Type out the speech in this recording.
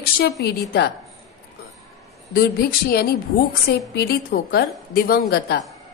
पीड़िता, दुर्भिक्ष यानी भूख से पीड़ित होकर दिवंगता।